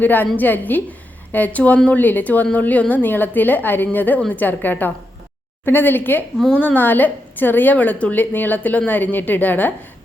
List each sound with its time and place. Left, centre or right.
0.0 s a woman's voice: left